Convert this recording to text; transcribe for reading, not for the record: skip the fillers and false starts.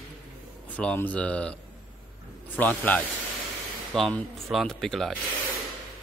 From the front light, from front big light.